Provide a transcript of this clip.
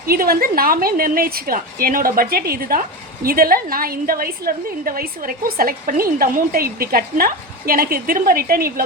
இது வந்து நாமே நிர்ணயிச்சுக்கலாம். என்னோட பட்ஜெட் இதுதான், இதில் நான் இந்த வயசுலேருந்து இந்த வயசு வரைக்கும் செலக்ட் பண்ணி இந்த அமௌண்ட்டை இப்படி கட்டினா எனக்கு திரும்ப ரிட்டர்ன் இவ்வளோ.